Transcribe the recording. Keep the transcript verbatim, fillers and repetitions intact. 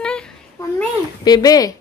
Mami. B B.